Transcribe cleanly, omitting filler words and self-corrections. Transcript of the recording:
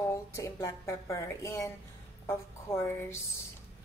Salt and black pepper, and of course,